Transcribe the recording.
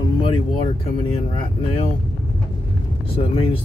Muddy water coming in right now, so that means